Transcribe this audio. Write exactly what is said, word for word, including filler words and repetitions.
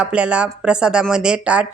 आपल्याला प्रसादामध्ये ताट.